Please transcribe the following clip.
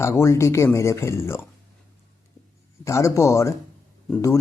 ছাগলটিকে মেরে ফেলল। তারপর দূরে।